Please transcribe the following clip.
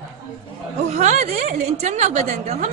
وهذا ال internal pudendal هم.